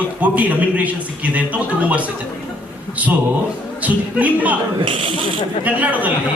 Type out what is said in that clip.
ಕೋಟಿ ರೆಮ್ಯುನರೇಷನ್ ಸಿಕ್ಕಿದೆ ಅಂತ ಒಂದು ರೂಮರ್ಸ್ ಇದೆ. ಸೊ ನಿಮ್ಮ ಕನ್ನಡದಲ್ಲಿ.